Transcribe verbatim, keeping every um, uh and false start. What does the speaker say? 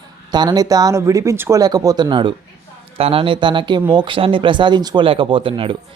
తనని తాను విడిపించుకోలేకపోతున్నాడు, తనని తనకి మోక్షాన్ని ప్రసాదించుకోలేకపోతున్నాడు.